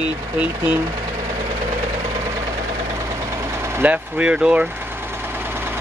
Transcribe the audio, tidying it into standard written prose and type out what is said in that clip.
18, left rear door.